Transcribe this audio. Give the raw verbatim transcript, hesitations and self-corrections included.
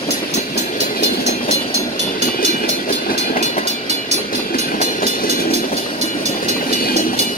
(no speech)